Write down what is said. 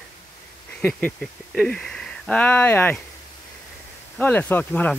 Ai, ai. Olha só que maravilha.